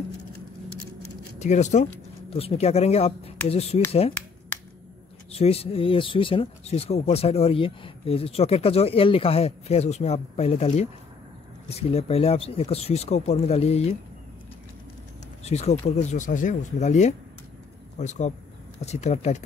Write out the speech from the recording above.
ठीक है दोस्तों, तो उसमें क्या करेंगे आप, ये जो स्विच है, ये स्विच है ना, स्विच का ऊपर साइड और ये सॉकेट का जो एल लिखा है फेस, उसमें आप पहले डालिए। इसके लिए पहले आप एक स्विच का ऊपर में डालिए, ये स्विच का ऊपर का जो साइज है उसमें डालिए और इसको आप अच्छी तरह टाइट।